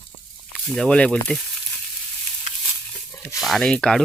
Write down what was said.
जवळ आहे बोलते. पाराने काढू.